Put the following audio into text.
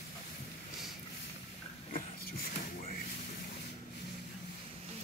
It's too far away.